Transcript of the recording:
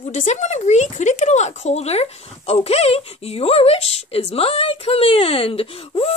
Does everyone agree? Could it get a lot colder? Okay, your wish is my command.